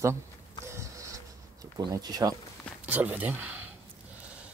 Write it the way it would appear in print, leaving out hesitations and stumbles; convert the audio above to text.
Să pun aici așa, să-l vedem.